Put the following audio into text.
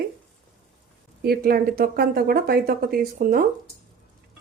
ఇట్లాంటి తొక్క అంతా కూడా పై తొక్క తీసుకుందాం.